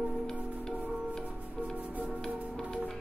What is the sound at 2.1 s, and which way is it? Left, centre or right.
Music, centre.